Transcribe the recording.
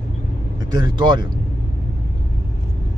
E territorio.